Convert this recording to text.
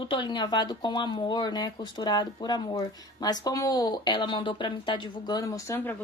Tudo alinhavado com amor, né? Costurado por amor. Mas como ela mandou pra mim tá divulgando, mostrando pra